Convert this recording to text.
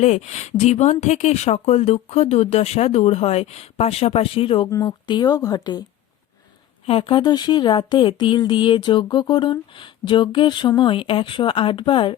জীবন থেকে সকল দুঃখ দুর্দশা দূর হয়, পাশাপাশি রোগমুক্তিও ঘটে। একাদশীর রাতে তিল দিয়ে যজ্ঞ করুন। যজ্ঞের সময় 108 বার।